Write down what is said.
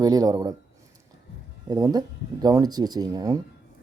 வெளியில் வரக்கூடாது. இதை வந்து கவனித்து வச்சுக்கிங்க.